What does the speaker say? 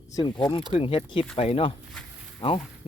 ซึ่งผมเพิ่งเฮ็ดคลิปไปเนาะ เอา